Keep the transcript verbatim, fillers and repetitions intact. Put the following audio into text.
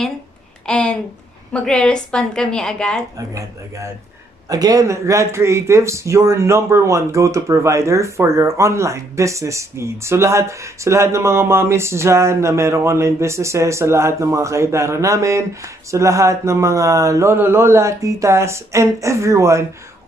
And magre-respond kami agad. Agad, agad. Again, Rad Creatives, your number one go-to provider for your online business needs. So lahat, sa lahat ng mga mommies dyan na merong online businesses, sa lahat ng mga kaedara namin, sa lahat ng mga lolo, lola, titas, and everyone.